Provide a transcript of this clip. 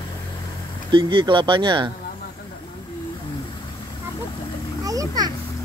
Tinggi kelapanya. Ayo, Pak.